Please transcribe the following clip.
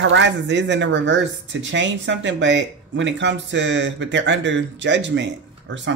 Horizons is in the reverse to change something, but when it comes to, but they're under judgment or something.